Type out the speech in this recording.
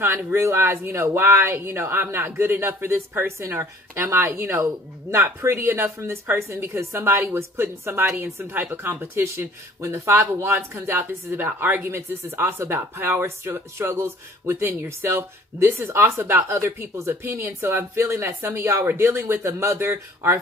Trying to realize, you know, why, you know, I'm not good enough for this person, or am I, you know, not pretty enough from this person, because somebody was putting somebody in some type of competition. When the Five of Wands comes out, this is about arguments. This is also about power struggles within yourself. This is also about other people's opinions. So I'm feeling that some of y'all were dealing with a mother or a